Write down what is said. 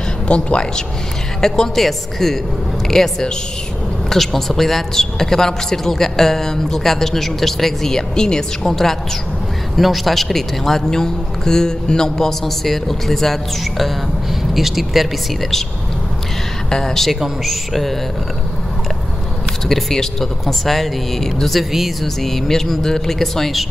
pontuais. Acontece que essas responsabilidades acabaram por ser delegadas nas juntas de freguesia e nesses contratos não está escrito em lado nenhum que não possam ser utilizados este tipo de herbicidas. Chegam-nos fotografias de todo o concelho e dos avisos e mesmo de aplicações.